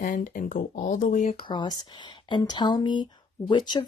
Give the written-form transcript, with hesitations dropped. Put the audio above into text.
End and go all the way across and tell me which of